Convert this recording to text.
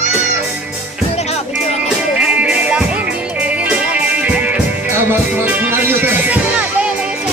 Mag-binaryo ta.